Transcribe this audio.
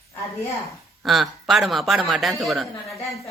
அதையா? ஆ, பாடுமா பாடுமா, டான்ஸ் போடு. நான் டான்ஸ்.